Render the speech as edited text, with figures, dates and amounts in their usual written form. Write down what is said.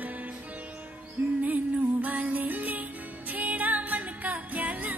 Nano वाले ने छेड़ा मन का प्याला।